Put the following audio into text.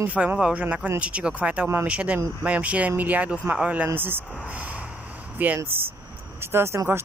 Informował, że na koniec trzeciego kwartału mają 7 miliardów ma Orlen zysku. Więc czy to z tym